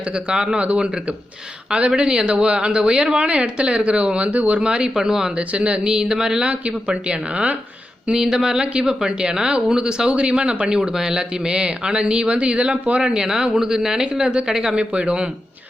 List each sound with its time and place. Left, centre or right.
0.3 s speech: right
0.6 s speech: right
2.0 s speech: right
4.6 s speech: right
5.4 s speech: right
6.5 s speech: right
8.2 s speech: centre
10.8 s speech: centre; by 13.0 s right
13.0 s speech: centre